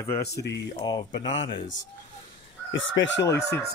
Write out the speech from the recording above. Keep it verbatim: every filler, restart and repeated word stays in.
Diversity of bananas, especially since